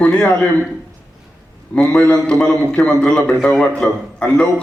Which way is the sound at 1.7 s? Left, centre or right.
Centre.